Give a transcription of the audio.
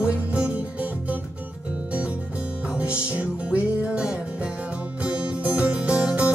Way. I wish you well and I'll pray.